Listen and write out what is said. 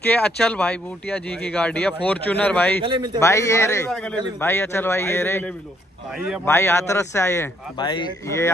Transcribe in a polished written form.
के अचल भाई बूटिया जी की गाड़ी है फॉर्च्यूनर भाई। भाई ये रे भाई अचल भाई ये रे भाई हाथरस से आए हैं भाई ये।